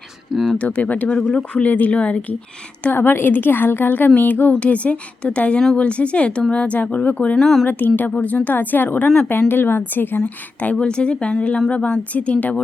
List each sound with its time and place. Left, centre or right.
0.6 s a woman's voice: left
2.9 s a woman's voice: left
7.3 s speech: centre
7.7 s a woman's voice: left